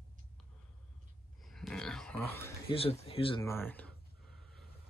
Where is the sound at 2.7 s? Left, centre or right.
Left; by 3.9 s centre.